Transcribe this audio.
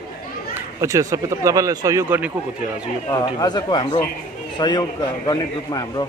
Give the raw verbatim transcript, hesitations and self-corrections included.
अच्छा, सबै तपाईँलाई सहयोग गर्ने को को थियो आज यो? आजको हाम्रो सहयोग गर्ने ग्रुपमा हाम्रो।